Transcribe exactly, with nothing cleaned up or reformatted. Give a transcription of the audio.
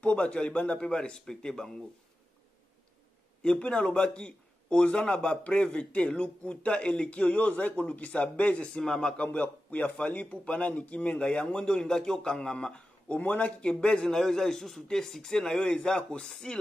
Mpo bato ya libanda mpe barespecte bango. Et puis nalobaki oza na bapreuve te, lukuta eleki yo. Yo ozali kolukisa buzz nsima ya makambo ya, ya Fally Ipupa na Niki Menga. Yango nde olingaki okangama. Omonaki ke buzz na yo eza lisusu te, succès na yo eza ya kosila.